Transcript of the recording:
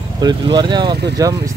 Beli di luarnya waktu jam.